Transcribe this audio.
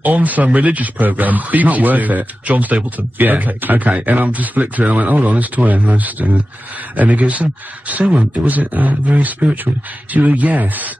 On some religious programme, BBC Not worth it. John Stapleton. Yeah. Okay. And I'm just flicked through and I went, hold on, it's Toyah. And he goes, so it was very spiritual. She went, yes.